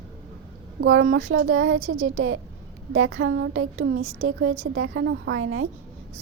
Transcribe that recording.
গরম মশলাও দেওয়া হয়েছে, যেটা দেখানোটা একটু মিস্টেক হয়েছে, দেখানো হয় নাই।